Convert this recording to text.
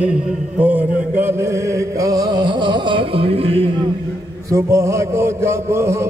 और गले का हार हुई। सुबह को जब हम।